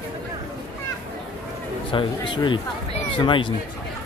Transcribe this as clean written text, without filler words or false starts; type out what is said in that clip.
So it's amazing.